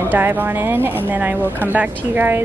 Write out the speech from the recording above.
Dive on in and then I will come back to you guys.